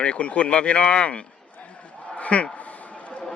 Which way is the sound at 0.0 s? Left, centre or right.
Left.